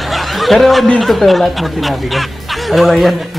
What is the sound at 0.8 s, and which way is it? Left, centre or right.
Speech, centre.